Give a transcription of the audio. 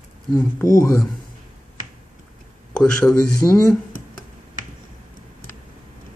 Empurra com a chavezinha.